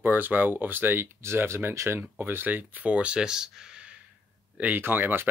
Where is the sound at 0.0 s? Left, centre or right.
Right.